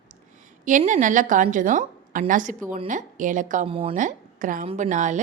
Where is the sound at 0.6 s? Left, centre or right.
Right.